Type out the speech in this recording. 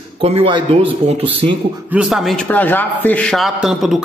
Com a MIUI 12.5, justamente para já fechar a tampa do